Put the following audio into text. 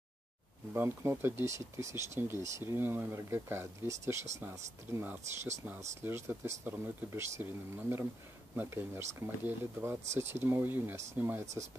Банкнота 10 тысяч тенге, серийный номер ГК 216 13 16, лежит этой стороной, то бишь серийным номером, на пионерском отделе 27 июня, снимается с.